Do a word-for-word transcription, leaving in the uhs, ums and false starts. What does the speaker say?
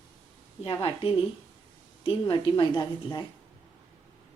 या वाटीने तीन वाटी मैदा घेतला आहे.